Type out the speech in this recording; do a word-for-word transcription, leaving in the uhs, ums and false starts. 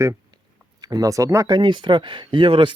У нас одна каністра євро.